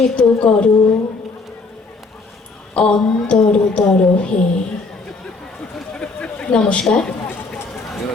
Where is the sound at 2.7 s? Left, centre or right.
Left.